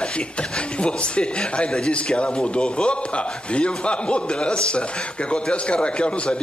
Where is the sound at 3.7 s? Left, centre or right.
Left.